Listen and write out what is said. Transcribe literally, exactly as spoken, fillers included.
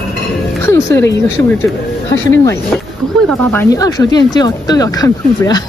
碰碎了一个，是不是这个？还是另外一个？不会吧，爸爸，你二手店就要都要看裤子呀？